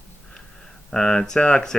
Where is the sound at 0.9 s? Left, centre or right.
Centre.